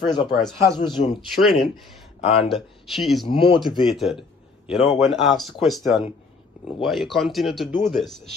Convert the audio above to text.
Fraser-Pryce has resumed training and she is motivated. You know, when asked the question, why you continue to do this?